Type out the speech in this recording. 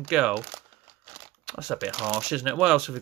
Girl. That's a bit harsh, isn't it? What else have we